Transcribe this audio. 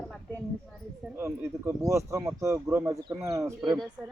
ಮತ್ತೇನು ಯೂಸ್ ಮಾಡಿ ಸರ್? ಇದಕ್ಕೆ ಭೂಅಸ್ತ್ರ ಮತ್ತು ಗ್ರೋ ಮ್ಯಾಜಿಕನ್ನು ಸ್ಪ್ರೇ. ಸರ್.